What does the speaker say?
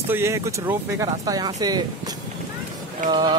तो ये है कुछ रोप वे का रास्ता। यहाँ से।